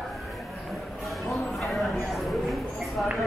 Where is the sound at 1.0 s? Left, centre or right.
Centre.